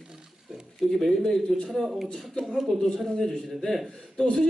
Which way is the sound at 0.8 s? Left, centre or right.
Centre.